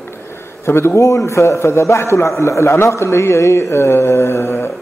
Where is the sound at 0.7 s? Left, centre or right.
Left.